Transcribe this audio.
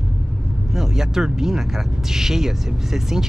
Não, e a turbina, cara, cheia, você sente